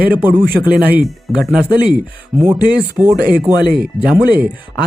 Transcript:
पडू शकले नाहीत. घटनास्थळी मोठे स्फोट ऐकू आले, ज्यामुळे.